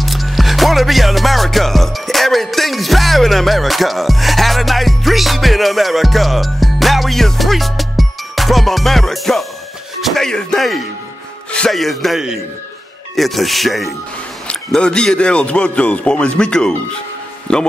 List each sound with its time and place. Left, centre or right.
0.0 s music: centre
10.1 s speech: centre
11.7 s music: centre
14.8 s a man's voice: centre